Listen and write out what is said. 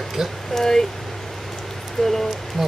はい。ドロー。まあ。